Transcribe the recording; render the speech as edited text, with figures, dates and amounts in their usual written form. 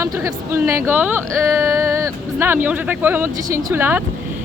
Mam trochę wspólnego, znam ją, że tak powiem, od 10 lat.